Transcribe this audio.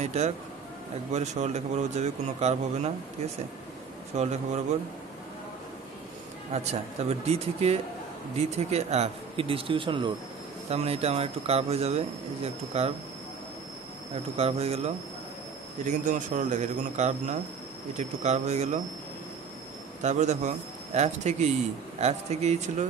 এটা একবারে সরল রেখা বরাবর যাবে, কোনো কার্ভ হবে না, ঠিক আছে, সরল রেখা বরাবর। আচ্ছা, তারপর ডি থেকে এফ কি ডিস্ট্রিবিউশন লোড, তার মানে এটা আমার একটু কার্ভ হয়ে যাবে, এই যে একটু কার্ভ হয়ে গেল। এটা কিন্তু আমার সরল রেখা, এটা কোনো কার্ভ না, এটা একটু কার্ভ হয়ে গেল। তারপরে দেখো এফ থেকে ই, এফ থেকে ই ছিল।